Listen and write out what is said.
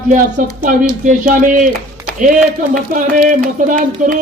27 देशाने एक मताने मतदान करून.